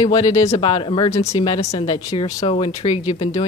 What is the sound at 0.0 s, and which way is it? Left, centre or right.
Speech, left.